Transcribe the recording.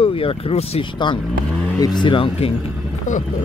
Jövök Russi Stang, Y King.